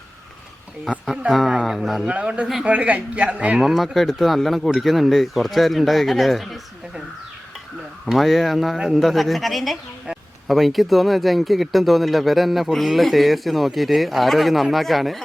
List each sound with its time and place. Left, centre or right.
1.3 s speech: centre
2.0 s speech: right
3.6 s speech: centre
8.0 s speech: centre